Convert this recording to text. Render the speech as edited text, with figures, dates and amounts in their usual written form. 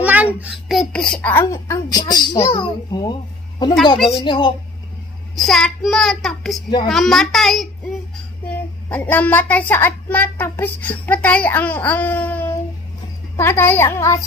Man, pipis ang bagyo. Oo. Anong gagawin ni Hawk? Sa atma, tapos namatay sa atma, tapos patay ang aso.